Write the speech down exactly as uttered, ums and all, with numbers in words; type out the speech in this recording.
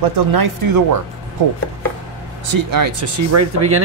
Let the knife do the work. Pull. See, all right, so see right at the beginning?